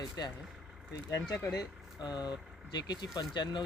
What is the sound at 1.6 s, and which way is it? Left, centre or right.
Speech, left.